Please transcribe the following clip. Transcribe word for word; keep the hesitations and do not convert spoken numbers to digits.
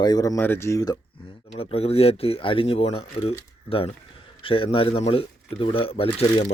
ഡ്രൈവർമാരുടെ ജീവിതം നമ്മളെ പ്രകൃതിയായിട്ട് അലിഞ്ഞു പോണ ഒരു ഇതാണ്. പക്ഷേ എന്നാലും നമ്മൾ ഇതിവിടെ വലിച്ചെറിയാൻ.